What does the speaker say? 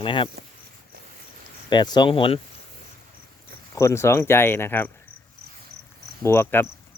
นะครับ แปดสองหน คนสองใจนะครับ บวกกับ